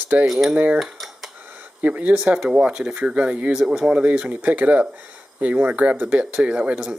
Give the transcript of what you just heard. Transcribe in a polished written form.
Stay in there. You just have to watch it if you're going to use it with one of these. When you pick it up, you want to grab the bit too. That way it doesn't